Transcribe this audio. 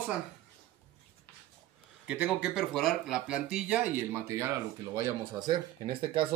Que tengo que perforar la plantilla y el material a lo que lo vayamos a hacer. En este caso.